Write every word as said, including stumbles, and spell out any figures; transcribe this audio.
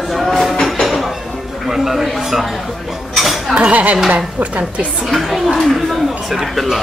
Guardate questa qua. Eh beh, importantissimo. Si è ribellato.